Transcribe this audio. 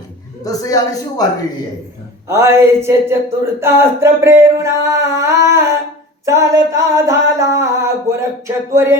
तसं याने उभारलेली आहे. आयचे चतुर्थास्त्र प्रेरणा चालता झाला गोरक्ष त्वरे.